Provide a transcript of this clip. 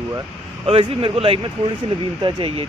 हुआ है। और वैसे भी मेरे को लाइफ में थोड़ी सी नवीनता चाहिए।